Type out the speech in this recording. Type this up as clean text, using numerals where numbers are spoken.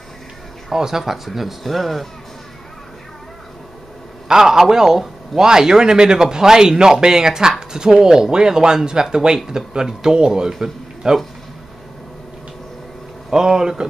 Oh, it's health packs. No, sir. I will. Why? You're in the middle of a plane not being attacked at all. We're the ones who have to wait for the bloody door to open. Oh. Oh, look at